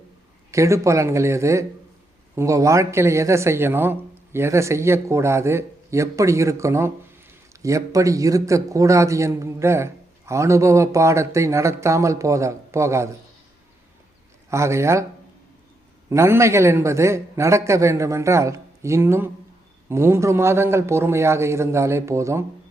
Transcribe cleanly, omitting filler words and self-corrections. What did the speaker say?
கெடு பலன்கள் எது, உங்கள் வாழ்க்கையில் எதை செய்யணும், எதை செய்யக்கூடாது, எப்படி இருக்கணும், எப்படி இருக்கக்கூடாது என்ற அனுபவ பாடத்தை நடத்தாமல் போகாது. ஆகையால் நன்மைகள் என்பது நடக்க வேண்டுமென்றால் இன்னும் 3 மாதங்கள் பொறுமையாக இருந்தாலே போதும்.